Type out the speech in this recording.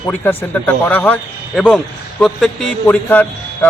পরীক্ষার সেন্টারটা করা হয় এবং প্রত্যেকটি পরীক্ষার।